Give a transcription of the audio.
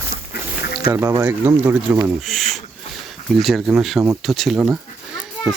তার বাবা একদম দরিদ্র মানুষ, হুইল চেয়ার কেনার সামর্থ্য ছিল না। তো।